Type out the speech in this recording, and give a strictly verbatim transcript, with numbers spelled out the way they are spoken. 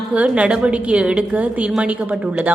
நடவடிக்கை எடுக்க தீர்மானிக்கப்பட்டுள்ளதாக.